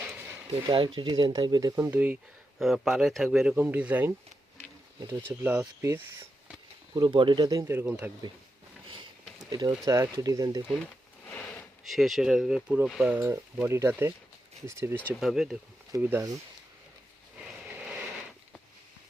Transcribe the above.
তো এটা আরেকটি ডিজাইন থাকবে, দেখুন দুই পাড়ায় থাকবে এরকম ডিজাইন। এটা হচ্ছে ব্লাউজ পিস, পুরো বডিটাতে কিন্তু এরকম থাকবে। এটা হচ্ছে আরেকটি ডিজাইন, দেখুন শেষে আসবে পুরো বডিটাতে স্টেপ স্টেপভাবে, দেখুন খুবই দারুণ।